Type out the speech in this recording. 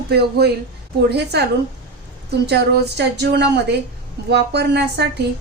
उपयोग होईल पुढे चालून तुमच्या रोजच्या जीवनामध्ये वापरण्यासाठी.